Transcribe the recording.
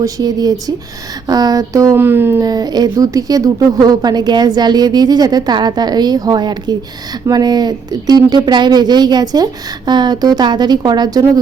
বসিয়ে দিয়েছি। তো এ দুদিকে দুটো মানে গ্যাস জ্বালিয়ে দিয়েছি যাতে তাড়াতাড়ি হয় আর কি। মানে 3টে প্রায় বেজেই গেছে, তো তাড়াতাড়ি করার জন্য।